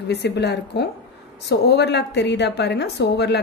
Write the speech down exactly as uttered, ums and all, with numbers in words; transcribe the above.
விசிபிளாக இருக்கும். So overlock தெரியுதா பாருங்கள். So overlock.